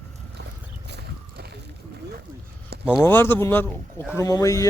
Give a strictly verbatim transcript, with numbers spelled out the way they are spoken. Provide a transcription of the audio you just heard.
Mama yok mu hiç? Mama var da bunlar o kuru mamayı.